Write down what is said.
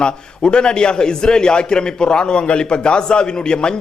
உடனடியாக இஸ்ரேல் ஆக்கிரமிப்பு ராணுவங்கள் இப்ப காசாவினுடைய